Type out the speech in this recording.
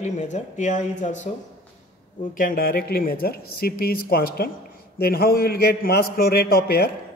Measure. Ti is also we can directly measure. Cp is constant. Then how you will get mass flow rate of air?